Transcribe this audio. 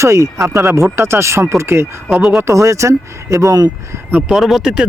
আপনারা ভুট্টা চাষ সম্পর্কে অবগত হয়েছেন এবং পরবর্তীতে।